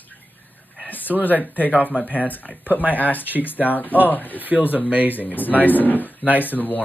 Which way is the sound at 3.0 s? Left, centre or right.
Left.